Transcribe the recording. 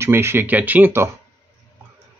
Mexer aqui a tinta, ó.